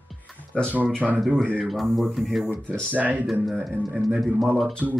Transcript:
That's what we're trying to do here. I'm working here with Said and Nabil Mallat too.